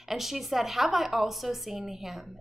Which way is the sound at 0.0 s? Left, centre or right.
Centre.